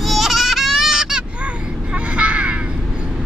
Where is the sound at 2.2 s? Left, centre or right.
Right.